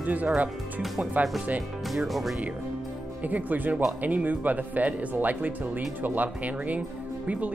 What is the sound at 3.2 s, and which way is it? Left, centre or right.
Speech, right.